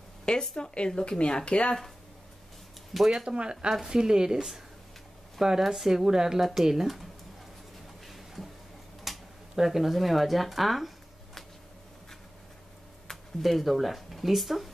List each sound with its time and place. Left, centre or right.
0.2 s speech: left
2.9 s speech: centre
3.3 s speech: right; by 7.1 s centre
9.0 s speech: centre
13.4 s speech: centre